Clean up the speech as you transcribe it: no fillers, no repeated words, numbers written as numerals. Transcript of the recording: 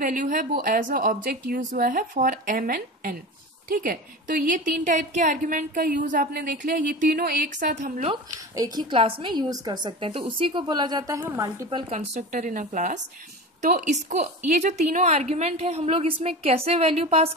Value है वो as a object use हुआ है for m and n। ठीक है, तो ये तीन टाइप के आर्ग्यूमेंट का यूज आपने देख लिया। ये तीनों एक साथ हम लोग एक ही क्लास में यूज कर सकते हैं, तो उसी को बोला जाता है multiple constructor in a class। तो इसको, ये जो तीनों आर्ग्यूमेंट है, हम लोग इसमें कैसे वैल्यू पास